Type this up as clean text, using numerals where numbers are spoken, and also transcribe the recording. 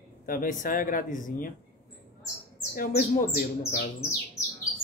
Também sai a gradezinha. É o mesmo modelo no caso, né?